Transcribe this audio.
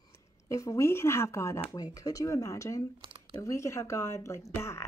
If we can have God that way, could you imagine if we could have God like that?